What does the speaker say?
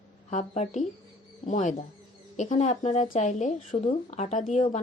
Half বাটি ময়দা। এখানে আপনারা চাইলে শুধু আটা দিয়েও।